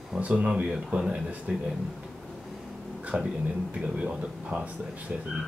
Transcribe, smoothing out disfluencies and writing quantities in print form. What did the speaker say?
So now we have put an anesthetic and cut it and then take away all the pus, the abscess.